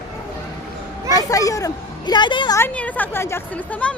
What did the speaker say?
Ben sayıyorum. İlayda ile aynı yere saklanacaksınız, tamam mı?